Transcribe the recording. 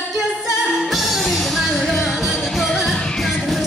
けさ。遊びじゃないのよあなたとは。なんて。